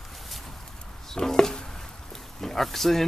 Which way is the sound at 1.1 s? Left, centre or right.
Centre.